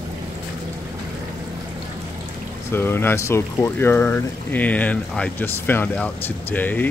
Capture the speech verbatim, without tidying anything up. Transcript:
So nice little courtyard, and I just found out today.